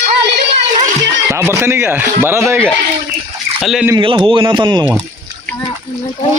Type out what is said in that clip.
ನಾ ಬರ್ತೇನೆ ಈಗ, ಬರದ ಈಗ. ಅಲ್ಲೇ ನಿಮ್ಗೆಲ್ಲ ಹೋಗನತನಲ್ಲ.